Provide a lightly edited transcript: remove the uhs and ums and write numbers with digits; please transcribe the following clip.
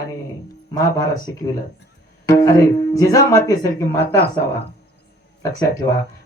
आणि महाभारत शिकविलं. अरे, जिजा मातेसारखी माता असावा, लक्षात ठेवा.